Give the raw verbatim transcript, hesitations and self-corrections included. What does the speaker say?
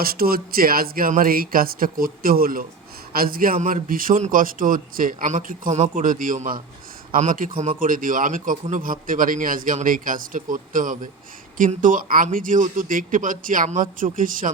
কষ্ট হচ্ছে আজকে আমার এই কাজটা করতে হলো। আজকে আমার ভীষণ কষ্ট হচ্ছে, আমাকে ক্ষমা করে দিও মা, আমাকে ক্ষমা করে দিও। আমি কখনো ভাবতে পারিনি আজকে আমার এই কাজটা করতে হবে, কিন্তু আমি যেহেতু দেখতে পাচ্ছি আমার চোখের সামনে।